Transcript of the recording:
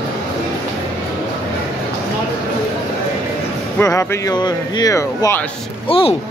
We're happy you're here. Watch. Ooh!